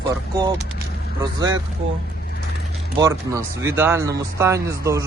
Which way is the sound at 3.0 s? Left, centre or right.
Centre.